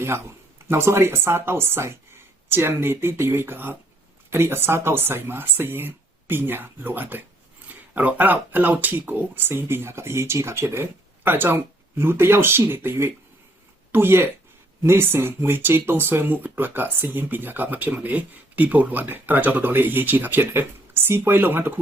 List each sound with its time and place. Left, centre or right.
0.7 s speech: right